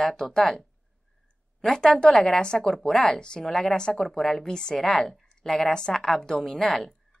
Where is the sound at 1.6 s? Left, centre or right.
Centre.